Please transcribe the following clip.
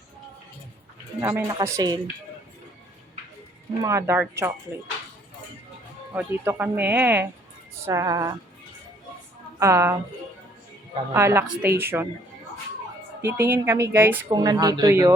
Ang dami naka-sale. Yung mga dark chocolate. O, dito kami sa Alak Station. Titingin kami, guys, kung nandito.